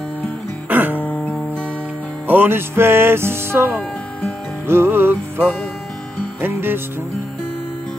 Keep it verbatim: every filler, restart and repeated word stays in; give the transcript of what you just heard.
On his face I saw a look far and distant.